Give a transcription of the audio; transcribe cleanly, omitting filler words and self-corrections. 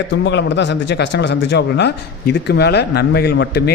துன்பங்களை மட்டும் தான் சந்தித்தோம், கஷ்டங்களை சந்தித்தோம் அப்படின்னா இதுக்கு மேலே நன்மைகள் மட்டுமே.